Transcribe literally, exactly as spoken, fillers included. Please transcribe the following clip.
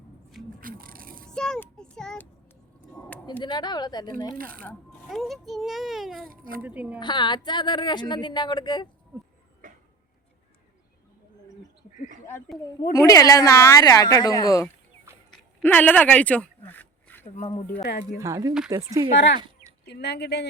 എന്തിനാടാ അവളെ തല്ലുന്നേ? എന്ത് തിന്നാ? ആ, അച്ഛാ, അതൊരു കഷ്ണം തിന്നാൻ കൊടുക്ക്. മുടിയല്ലാതെ നാരാട്ടോ ഡുങ്കു. നല്ലതാ, കഴിച്ചോ. മുടി. ആദ്യം ടെസ്റ്റ് ചെയ്യാം. പറ, തിന്നാൻ കിട്ടിയ.